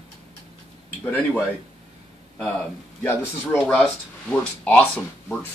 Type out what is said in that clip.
But anyway, yeah, this is real rust. Works awesome. Works